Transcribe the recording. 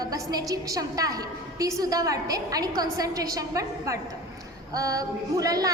बसण्याची क्षमता आहे तीसुद्धा वाढते आणि कॉन्सन्ट्रेशन पण वाढतं. मुलांना.